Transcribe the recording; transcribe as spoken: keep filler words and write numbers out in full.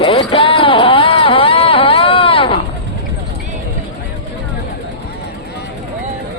ఏకా, హా, హా, హా.